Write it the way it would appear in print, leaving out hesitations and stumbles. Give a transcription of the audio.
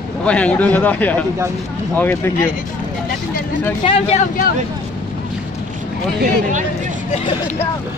Apa yang udah nggak tahu ya? Oke, thank you. Ciao, ciao, ciao.